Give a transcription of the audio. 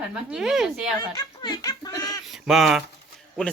ผัดมากินกันแซ่บๆ ผัด บ่ กูน่ะ